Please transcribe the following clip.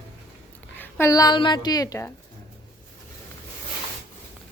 লাল মাটি এটা।